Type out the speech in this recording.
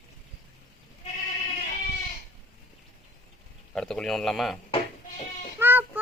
அடுத்த குழி நோண்டலாமா?